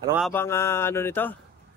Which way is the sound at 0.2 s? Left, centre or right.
Centre.